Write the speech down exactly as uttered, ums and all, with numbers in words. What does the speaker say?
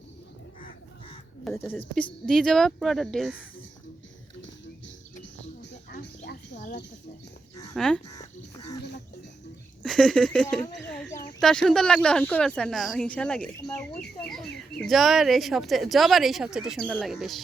দিয়ে যাওয়া পুরোটা ড্রেস। হ্যাঁ, তার সুন্দর লাগলো এখন কইবার চায় না, হিংসা লাগে। জয়ের এই সবচেয়ে জবার এই সবচেয়ে সুন্দর লাগে বেশ।